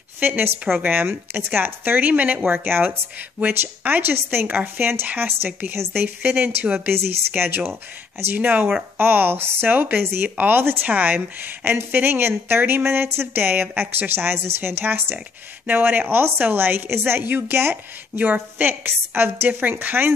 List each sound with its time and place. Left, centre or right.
0.2 s speech: right